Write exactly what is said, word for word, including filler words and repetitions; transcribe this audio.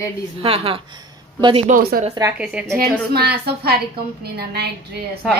હા હા, બધી બહુ સરસ રાખે છે એટલે જેન્ટ્સમાં સફારી કંપનીના નાઇટ ડ્રેસ.